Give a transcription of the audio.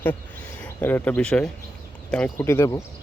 এটা একটা বিষয়। তো আমি খুঁটি দেবো।